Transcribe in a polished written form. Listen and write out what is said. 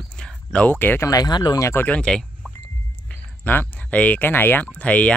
Đủ kiểu trong đây hết luôn nha cô chú anh chị. Đó, thì cái này á thì.